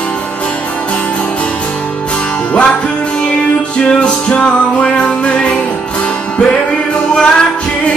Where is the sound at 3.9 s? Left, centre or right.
Left.